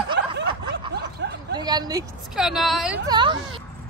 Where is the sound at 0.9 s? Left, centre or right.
Right.